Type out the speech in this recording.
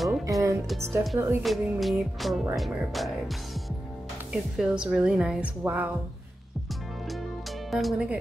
And it's definitely giving me primer vibes. It feels really nice. Wow. I'm gonna get